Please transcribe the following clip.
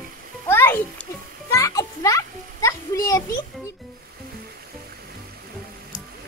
Oui, ça, je voulais.